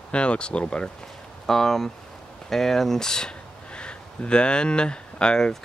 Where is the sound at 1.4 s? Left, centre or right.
Centre.